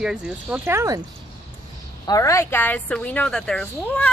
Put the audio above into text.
Your ZooSchool Challenge. All right, guys, so we know that there's lots